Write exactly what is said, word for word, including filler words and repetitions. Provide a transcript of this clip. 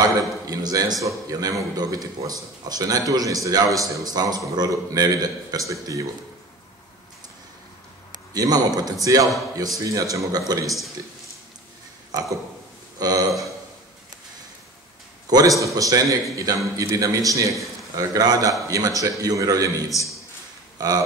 Zagreb i inozemstvo jer ne mogu dobiti posao. A što je najtužnije, iseljavaju se jer u Slavonskom Brodu ne vide perspektivu. Imamo potencijal i od svibnja ćemo ga koristiti. Ako e, korist od poštenijeg i dinamičnijeg grada imat će i umirovljenici.